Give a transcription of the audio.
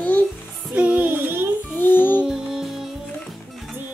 C, E, D.